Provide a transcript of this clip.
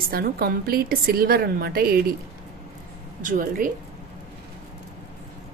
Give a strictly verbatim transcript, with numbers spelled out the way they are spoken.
ఇస్తాను. Complete silver అనమాట AD jewellery.